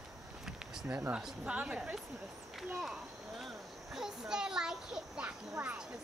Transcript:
Isn't that nice? Father Christmas. Yeah. Because they like it that way.